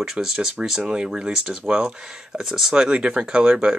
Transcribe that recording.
Which was just recently released as well. It's a slightly different color, but